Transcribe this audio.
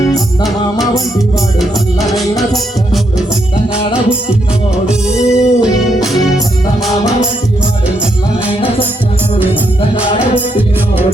చందమామ వంటి వాడు చల్లనైన సక్కనోడు సందకాడ పుట్టినోడు. చందమామ వంటి వాడు చల్లనైన సక్కనోడు సందకాడ పుట్టినోడు.